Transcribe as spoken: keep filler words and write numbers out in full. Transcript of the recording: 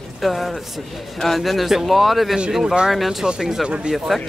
Uh, let's see. Uh, and then there's a lot of in- environmental things that will be affected.